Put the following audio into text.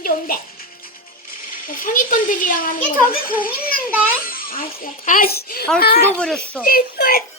이게 온대. 나 상위권들이랑 하는 거야. 얘 저기 공 있는데. 아씨, 아씨. 바로 죽어버렸어. 실수했어.